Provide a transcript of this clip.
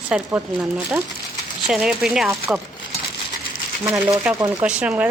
సరిపోతుంది అనమాట. శనగపిండి హాఫ్ కప్. మన లోటా కొనుక్కొచ్చినాం కదా.